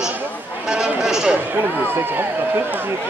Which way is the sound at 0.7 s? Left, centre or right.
Centre.